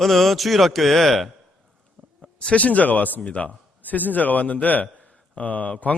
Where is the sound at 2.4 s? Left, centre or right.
Left.